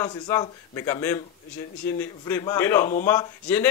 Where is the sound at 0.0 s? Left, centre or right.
Centre.